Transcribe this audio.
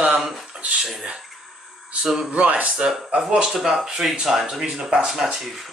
I'll just show you there. Some rice that I've washed about 3 times. I'm using a basmati